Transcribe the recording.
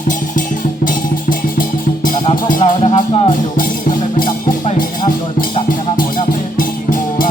นะครับพวกเรานะครับก็อยู่กันที่นี่กันเป็นประจำทุกปีนะครับ โดยผู้จัดนะครับหัวหน้าเป้ปีโกครับ